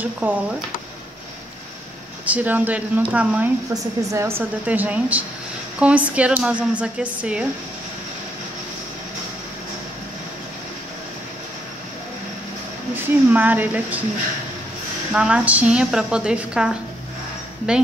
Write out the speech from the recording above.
De cola, tirando ele no tamanho que você quiser, o seu detergente. Com o isqueiro nós vamos aquecer. E firmar ele aqui na latinha para poder ficar bem.